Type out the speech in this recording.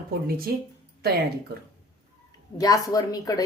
फोडणीची तयारी करू. गॅसवर मी कढई.